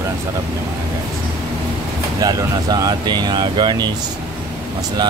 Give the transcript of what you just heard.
Sobrang sarap niya mga guys. Lalo na sa ating garnish. Mas lalo.